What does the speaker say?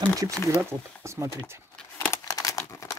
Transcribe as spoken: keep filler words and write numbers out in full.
Там чипсы лежат, вот, смотрите.